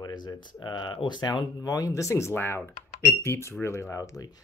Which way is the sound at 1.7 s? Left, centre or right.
Left.